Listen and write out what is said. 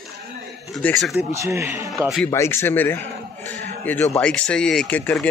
तो देख सकते हैं पीछे काफ़ी बाइक्स है मेरे। ये जो बाइक्स है ये एक एक करके।